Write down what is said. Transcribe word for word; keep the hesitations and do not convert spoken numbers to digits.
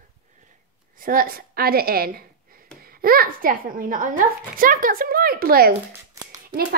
So let's add it in. And that's definitely not enough. So I've got some light blue. And if